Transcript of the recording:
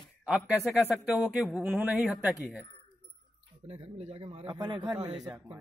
आप कैसे कह सकते हो कि उन्होंने ही हत्या की है? अपने घर में ले जाके मारे। अपने घर में ले जाके।